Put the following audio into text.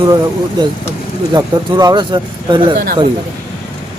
લખતર થોડું આવડે છે એટલે કર્યું.